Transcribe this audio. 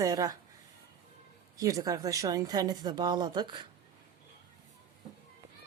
Bilgisayara girdik arkadaşlar. Şu an interneti de bağladık.